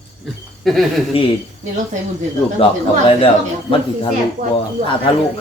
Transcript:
ที่ นี่เราใส่วุ้นเส้น ลูกดอกเข้าไปแล้ว มันสิทะลุบ่ ถ้าทะลุ